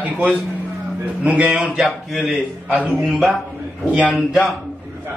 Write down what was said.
Ki koz nou gen yon dyab ki rele Azougoumba ki anndan.